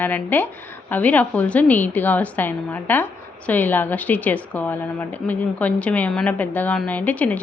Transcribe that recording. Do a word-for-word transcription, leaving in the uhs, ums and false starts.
అంటే అవి రఫుల్స్ నీట్గా వస్తాయన్నమాట. సో ఇలాగ స్టిచ్ చేసుకోవాలన్నమాట. మీకు ఇంకొంచెం ఏమైనా పెద్దగా ఉన్నాయంటే చిన్న.